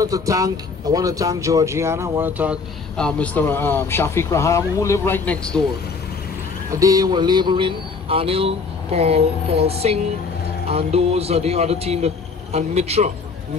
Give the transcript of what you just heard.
To thank, I want to thank Georgiana. I want to thank Mr. Shafiq Raham, who live right next door. They were laboring, Anil, Paul Singh, and those are the other team that, and Mitra.